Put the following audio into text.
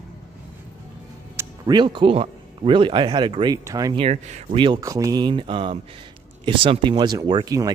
Real cool. Really, I had a great time here. Real clean. If something wasn't working, like